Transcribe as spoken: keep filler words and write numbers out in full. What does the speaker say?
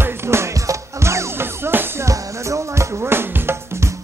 I like the sunshine, I don't like the rain.